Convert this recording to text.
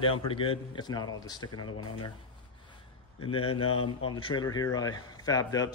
Down pretty good. If not, I'll just stick another one on there. And then on the trailer here, I fabbed up